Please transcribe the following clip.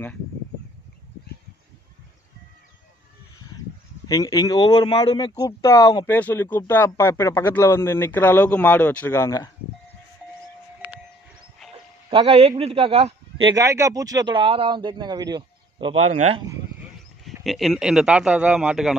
இங்கே ஒவ்வொரு மாடுமே கூப்பிட்டா அவங்க பேர் சொல்லி கூப்பிட்டா பக்கத்தில் வந்து நிற்கிற அளவுக்கு மாடு வச்சுருக்காங்க. காக்கா ஏக் மினிட் காக்கா, ஏ காய்க்கா பூச்சில தோட ஆறாவும் தேக்கினாங்க வீடியோ. இப்போ பாருங்கள், இந்த தாத்தா தான் மாட்டுக்கான.